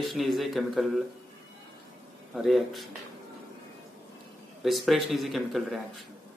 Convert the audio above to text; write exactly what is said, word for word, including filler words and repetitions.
Is a chemical reaction. Respiration is a chemical reaction.